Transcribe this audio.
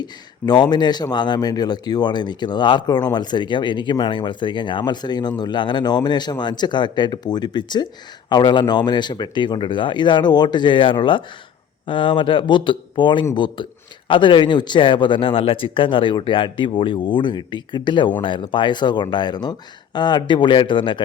Nomination വാങ്ങാൻ വേണ്ടിയുള്ള Q ആണ് നിൽക്കുന്നത്. ആർക്ക് വേണോ മത്സരിക്കാം, എനിക്കും വേണമെങ്കിൽ മത്സരിക്കാം, ഞാൻ മത്സരിക്കണമൊന്നുമില്ല. അങ്ങനെ നോമിനേഷൻ വാങ്ങിച്ച് കറക്റ്റായിട്ട് പൂരിപ്പിച്ച് അവിടെയുള്ള നോമിനേഷൻ പെട്ടി കൊണ്ടിടുക. ഇതാണ് വോട്ട് ചെയ്യാനുള്ള മറ്റേ booth, polling booth. അത് കഴിഞ്ഞ് ഉച്ചയായപ്പോൾ തന്നെ നല്ല ചിക്കൻ കറി കൂട്ടി അടിപൊളി ഊണ് കിട്ടി. കിടില ഊണായിരുന്നു, പായസമൊക്കെ ഉണ്ടായിരുന്നു. അടിപൊളിയായിട്ട് തന്നെ.